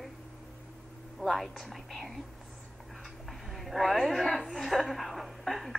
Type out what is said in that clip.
Lied to my parents. What?